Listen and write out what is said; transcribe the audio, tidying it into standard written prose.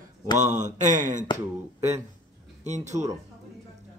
One and two and into로.